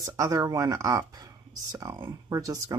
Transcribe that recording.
This other one up. So we're just going